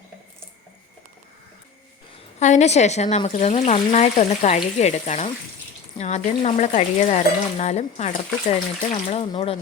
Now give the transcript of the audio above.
അതിനുശേഷം നമുക്കിതൊന്ന് നന്നായിട്ടൊന്ന് കഴുകിയെടുക്കണം. ആദ്യം നമ്മൾ കഴുകിയതായിരുന്നു, എന്നാലും അടർത്തി കഴിഞ്ഞിട്ട് നമ്മൾ ഒന്നുകൂടെ.